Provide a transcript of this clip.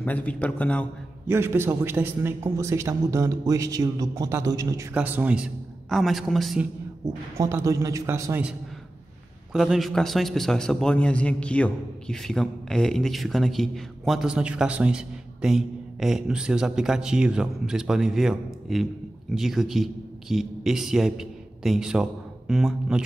Mais um vídeo para o canal. E hoje, pessoal, vou estar ensinando aí como você está mudando o estilo do contador de notificações. Ah, mas como assim o contador de notificações? Contador de notificações, pessoal, essa bolinhazinha aqui, ó, que fica identificando aqui quantas notificações tem nos seus aplicativos, ó. Como vocês podem ver, ó, ele indica aqui que esse app tem só uma notificação.